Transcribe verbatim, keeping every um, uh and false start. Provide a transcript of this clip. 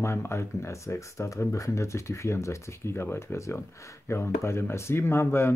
Meinem alten S sechs. Da drin befindet sich die vierundsechzig Gigabyte Version. Ja, und bei dem S sieben haben wir ja